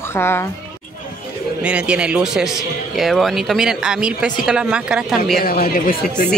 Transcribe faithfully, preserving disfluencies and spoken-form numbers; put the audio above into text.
Miren, tiene luces. Qué bonito. Miren, a mil pesitos las máscaras también. Sí.